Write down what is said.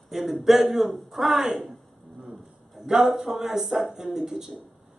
In the bedroom crying. I got up from where I sat in the kitchen.